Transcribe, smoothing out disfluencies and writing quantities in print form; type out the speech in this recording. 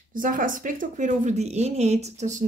Dus dat spreekt ook weer over die eenheid tussen